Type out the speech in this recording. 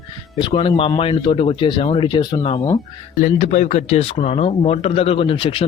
వేసుకోవడానికి మా అమ్మ ఇంటి తోటకు వచ్చేసాము, రెడీ చేస్తున్నాము. Length pipe cut చేసుకున్నాను. మోటార్ దగ్గర కొంచెం సెక్షన్.